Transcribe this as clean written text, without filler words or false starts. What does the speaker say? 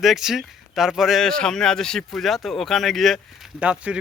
দেখছি। তারপরে সামনে আছে শিব পূজা, তো ওখানে গিয়ে ডাব চুরি।